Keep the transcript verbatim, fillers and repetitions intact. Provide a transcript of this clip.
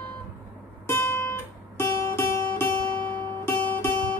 (no speech)